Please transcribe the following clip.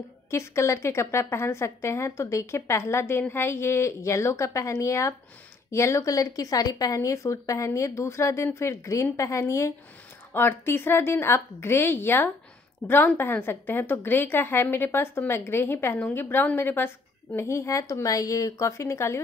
किस कलर के कपड़ा पहन सकते हैं। तो देखिए पहला दिन है ये येलो का पहनिए, आप येलो कलर की साड़ी पहनिए, सूट पहनिए। दूसरा दिन फिर ग्रीन पहनिए और तीसरा दिन आप ग्रे या ब्राउन पहन सकते हैं। तो ग्रे का है मेरे पास तो मैं ग्रे ही पहनूंगी, ब्राउन मेरे पास नहीं है तो मैं ये कॉफ़ी निकाली।